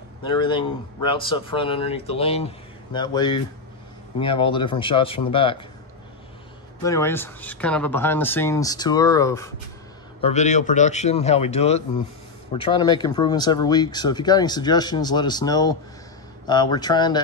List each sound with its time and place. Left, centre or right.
0.2 s speech: centre
6.8 s speech: centre
10.2 s speech: centre